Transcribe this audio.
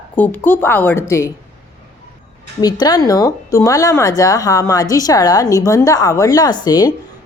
खूप खूप आवडते. मित्रांनो, तुम्हाला माझा हा माझी शाळा निबंध आवडला असेल.